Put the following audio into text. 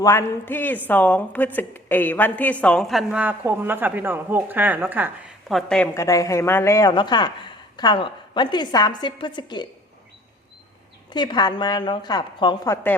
วันที่ 2 ธันวาคมเนาะค่ะพี่น้อง65เนาะค่ะพ่อแต้มก็ได้ให้มาแล้วเนาะค่ะค่ะวันที่ 30 พฤศจิก ที่ผ่านมาเนาะค่ะของพ่อแต้ม